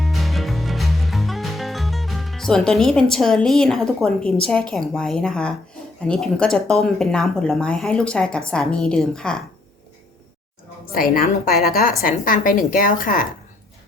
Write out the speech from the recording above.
ส่วนตัวนี้เป็นเชอร์รี่นะคะ ทุกคนพิมพ์แช่แข็งไว้นะคะ อันนี้พิมพ์ก็จะต้มเป็นน้ำผลไม้ให้ลูกชายกับสามีดื่มค่ะ ใส่น้ำลงไปแล้วก็ใส่น้ำตาลไป1แก้วค่ะ